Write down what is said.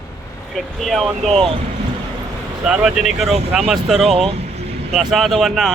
ಕಟ್ನಿಯ ಒಂದು ಸಾರ್ವಜನಿಕರು, ಗ್ರಾಮಸ್ಥರು ಪ್ರಸಾದವನ್ನು.